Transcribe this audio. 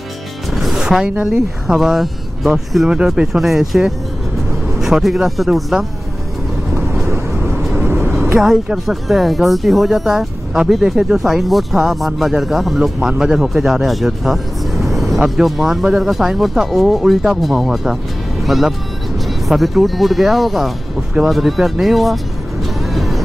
Finally আবার 10 kilometre পেছনে এসে সঠিক রাস্তাতে উঠলাম। क्या ही कर सकते हैं, गलती हो जाता है। अभी देखे जो साइन बोर्ड था मान बाजार का, हम लोग मान बाजार होके जा रहे हैं अयोध्या। अब जो मान बाजार का साइन बोर्ड था वो उल्टा घुमा हुआ था, मतलब कभी टूट फूट गया होगा, उसके बाद रिपेयर नहीं हुआ।